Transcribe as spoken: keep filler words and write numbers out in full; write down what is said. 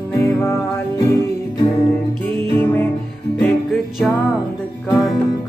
वाली खिड़की में एक चांद का।